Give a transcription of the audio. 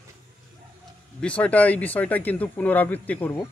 এই বিষয়টা কিন্তু পুনরাবৃত্তি করব।